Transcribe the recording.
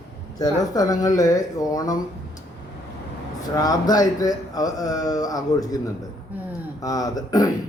ചില സ്ഥലങ്ങളിൽ ഓണം ശ്രാദ്ധമായിട്ട് ആഘോഷിക്കുന്നുണ്ട്. അത്.